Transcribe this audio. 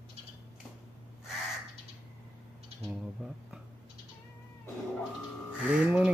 Bumaba. Hulihin mo.